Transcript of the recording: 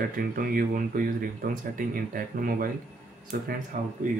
Ringtone you want to use ringtone setting in Tecno mobile. So friends, how to